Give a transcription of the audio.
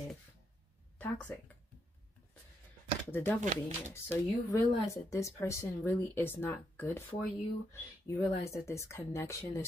Toxic. With the devil being here. So you realize that this person really is not good for you. You realize that this connection is